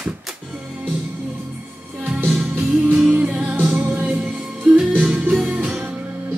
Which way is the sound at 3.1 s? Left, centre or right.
Centre.